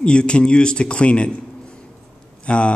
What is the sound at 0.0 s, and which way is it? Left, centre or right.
A man's voice, centre.